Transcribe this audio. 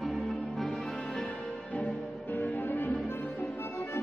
(no speech)